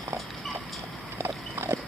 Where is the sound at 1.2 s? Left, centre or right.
Right.